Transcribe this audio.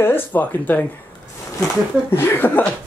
This fucking thing.